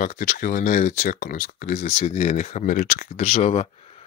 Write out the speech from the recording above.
Faktički, ovo je najveća ekonomska kriza Sjedinjenih Američkih Država.